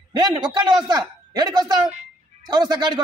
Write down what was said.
నేను ఒక్కడే వస్తా. ఏడికి వస్తా? చౌరస్తా కాడికి.